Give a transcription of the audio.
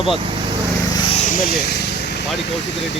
Hyderabad MLA పాడి కౌశిక్ రెడ్డి.